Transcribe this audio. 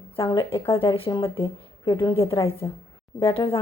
चांगलं एकाच डायरेक्शनमध्ये फेटून घेत राहायचं. बॅटर.